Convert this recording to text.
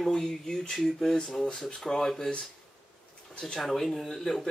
All you YouTubers and all the subscribers to channel in a little bit.